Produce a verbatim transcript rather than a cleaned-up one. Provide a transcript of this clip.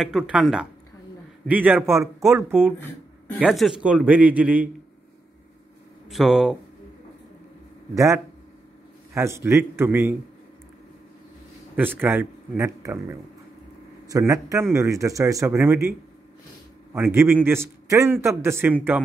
একটু ঠান্ডা। These are for cold food, catches cold very easily. So that has led to me prescribe Natrum mur. So Natrum mur is the choice of remedy on giving the strength of the symptom.